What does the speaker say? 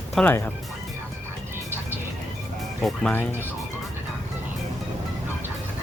เท่าไหร่ครับ หกไม้